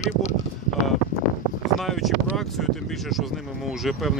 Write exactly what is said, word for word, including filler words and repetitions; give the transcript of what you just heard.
Хлібу. Знаючи про акцію, тим більше, що з ними ми вже певний.